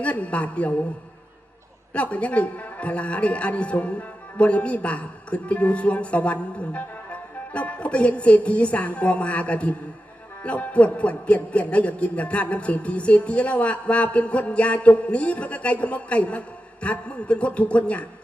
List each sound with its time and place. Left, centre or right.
0.0 s speech: left
1.9 s speech: left